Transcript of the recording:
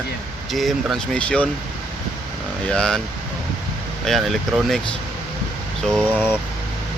GM transmission. Ayan. Ayan, electronics. So,